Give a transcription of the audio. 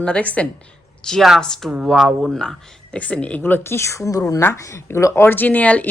ওড়না দেখছেন, just wow ওড়না দেখছেন, এগুলো কি সুন্দর ওড়না। এগুলো অরিজিনাল।